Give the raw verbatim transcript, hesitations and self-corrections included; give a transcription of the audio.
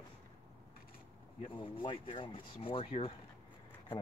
Getting a little light there. Let me get some more here. Kind of.